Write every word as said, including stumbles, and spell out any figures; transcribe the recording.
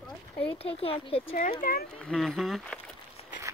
Are you taking a picture of them? Mm-hmm.